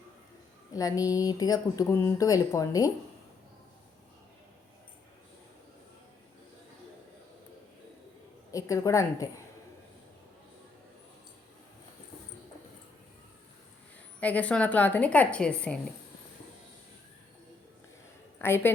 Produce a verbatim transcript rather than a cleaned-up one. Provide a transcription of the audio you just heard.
ఇలా నీట్గా కుట్టుకుంటూ వెళ్ళిపోండి. ఇక్కడ కూడా అంతే. ఎగస్ట్రా ఉన్న క్లాత్ని కట్ చేసేయండి. అయిపోయింది.